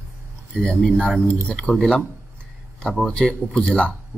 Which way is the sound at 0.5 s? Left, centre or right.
Centre.